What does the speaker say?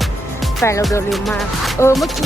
แฟนเราเดินเร็วมาก เออเมื่อกี้